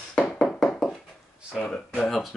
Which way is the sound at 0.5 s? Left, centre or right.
Centre.